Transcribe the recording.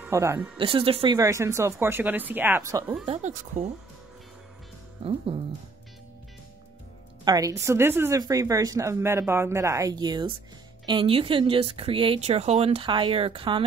Hold on. This is the free version, so of course you're going to see apps. Oh, that looks cool. Ooh. Alrighty, so this is a free version of Metabang that I use. And you can just create your whole entire